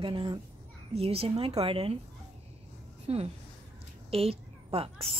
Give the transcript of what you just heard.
Gonna use in my garden. $8.